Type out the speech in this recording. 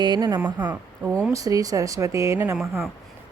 నమః. ఓం శ్రీ సరస్వతి నమః.